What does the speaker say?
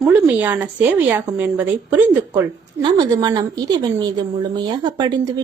முழுமையான சேவையாகும் என்பதை புரிந்து கொள். நமது மனம் இறைவன் மீது முழுமையாக படிந்து.